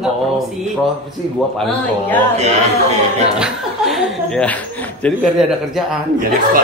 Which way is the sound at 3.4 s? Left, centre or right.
Centre.